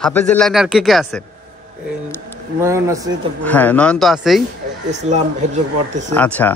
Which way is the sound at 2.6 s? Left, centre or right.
Centre.